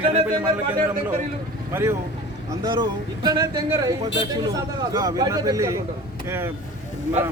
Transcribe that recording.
వీర్నపల్లి మండల కేంద్రంలో మరియు అందరూ ఉపాధ్యక్షులుగా వీర్నపల్లి.